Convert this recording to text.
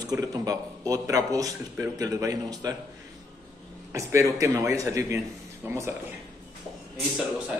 Corrido tumbado. Otra voz, espero que les vayan a gustar. Espero que me vaya a salir bien. Vamos a darle. Y saludos a